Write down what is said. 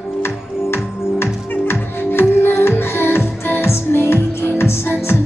And I'm half past making sense of.